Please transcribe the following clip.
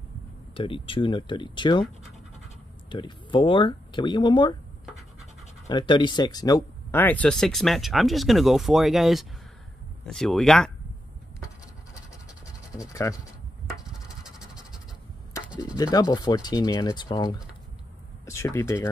32, no 32. 34. Can we get one more? And a 36. Nope. All right, so 6 match. I'm just going to go for it, guys. Let's see what we got. Okay. The double 14, man, it's wrong. It should be bigger.